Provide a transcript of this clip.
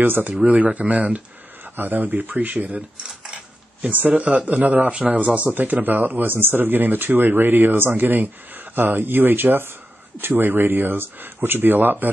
That they really recommend, that would be appreciated. Instead of, another option I was also thinking about was instead of getting the two-way radios, I'm getting UHF two-way radios, which would be a lot better.